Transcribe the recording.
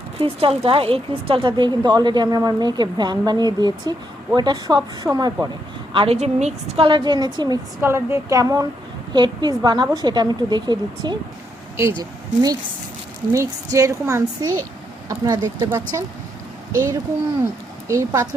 ক্রিস্টালটা, এই ক্রিস্টালটা দিয়ে কিন্তু অলরেডি আমি আমার মেয়েকে ভ্যান বানিয়ে দিয়েছি, ও এটা সব সময় পরে। আর এই যে মিক্সড কালার যে এনেছি, মিক্সড কালার দিয়ে কেমন হেড পিস বানাবো সেটা আমি একটু দেখিয়ে দিচ্ছি। এই যে মিক্স যেরকম আনছি আপনারা দেখতে পাচ্ছেন, এইরকম এই পাথর।